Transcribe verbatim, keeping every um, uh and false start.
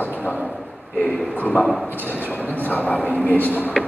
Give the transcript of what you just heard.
さっきのあの、えー、車いちだいでしょうかね、サーバーのイメージとか。